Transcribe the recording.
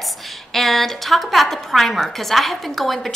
And talk about the primer, because I have been going between